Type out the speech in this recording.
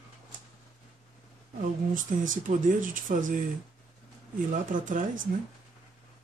Alguns têm esse poder de te fazer ir lá para trás, né?